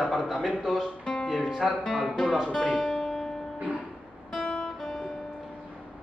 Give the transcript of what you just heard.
Apartamentos y echar al pueblo a sufrir.